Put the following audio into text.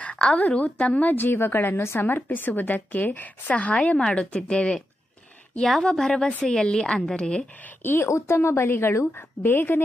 ಅವರು ತಮ್ಮ ಜೀವಗಳನ್ನು ಸಮರ್ಪಿಸುವುದಕ್ಕೆ ಸಹಾಯ ಮಾಡುತ್ತಿದ್ದೇವೆ. ಯಾವ ಭರವಸೆಯಲ್ಲಿ ಅಂದರೆ ಈ ಉತ್ತಮ ಬಲಿಗಳು ಬೇಗನೆ.